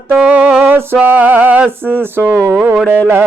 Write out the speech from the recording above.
तो श्वास सोडला.